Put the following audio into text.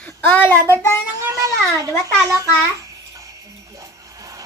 Oh, laban tayo ng ML ah. Diba talo ka?